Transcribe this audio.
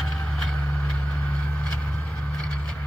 (no speech)